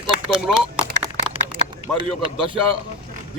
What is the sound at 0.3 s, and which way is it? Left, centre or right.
Speech, centre.